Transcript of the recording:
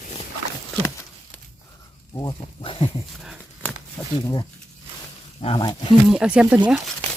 โอ้ เอาจริงเลย งาใหม่ นี่นี่เอาเสียมตัวนี้เอา